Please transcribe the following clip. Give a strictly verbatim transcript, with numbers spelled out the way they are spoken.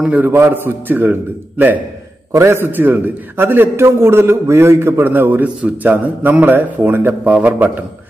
ഫോണിൽ ഒരുപാട് സ്വിച്ചുകളുണ്ട് അല്ലേ? കുറേ സ്വിച്ചുകളുണ്ട്. അതിൽ ഏറ്റവും കൂടുതൽ ഉപയോഗിക്കപ്പെടുന്ന ഒരു സ്വിച്ചാണ് നമ്മുടെ ഫോണിന്റെ പവർ ബട്ടൺ.